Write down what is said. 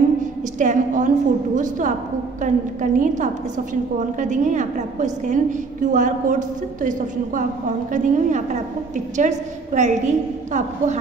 Stamp on photos तो आपको करनी है, तो आप इस ऑप्शन को ऑन कर देंगे। यहाँ पर आपको scan QR codes, तो इस ऑप्शन को आप ऑन कर देंगे। यहाँ पर आपको पिक्चर्स क्वालिटी तो आपको।